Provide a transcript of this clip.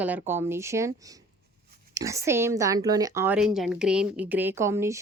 Colour combination. Same దాంట్లోనే orange and grey combination.